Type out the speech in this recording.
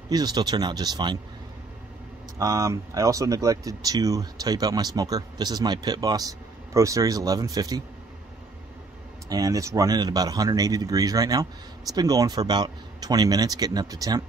These will still turn out just fine. I also neglected to tell you about my smoker. This is my Pitboss Pro Series 1150, and it's running at about 180 degrees right now. It's been going for about 20 minutes, getting up to temp.